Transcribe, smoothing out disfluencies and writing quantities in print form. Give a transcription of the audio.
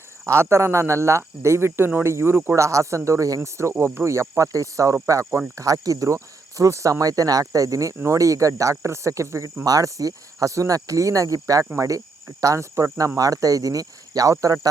ಆ ಥರ ನಾನಲ್ಲ. ದಯವಿಟ್ಟು ನೋಡಿ, ಇವರು ಕೂಡ ಹಾಸನದವರು ಹೆಂಗಸರು ಒಬ್ಬರು 75,000 ರೂಪಾಯಿ ಅಕೌಂಟ್ಗೆ ಹಾಕಿದ್ರು. ಪ್ರೂಫ್ ಸಮೇತನೇ ಹಾಕ್ತಾಯಿದ್ದೀನಿ ನೋಡಿ. ಈಗ ಡಾಕ್ಟರ್ ಸರ್ಟಿಫಿಕೇಟ್ ಮಾಡಿಸಿ ಹಸುನ ಕ್ಲೀನಾಗಿ ಪ್ಯಾಕ್ ಮಾಡಿ ಟ್ರಾನ್ಸ್ಪೋರ್ಟ್ನ ಮಾಡ್ತಾಯಿದ್ದೀನಿ. ಯಾವ ಥರ.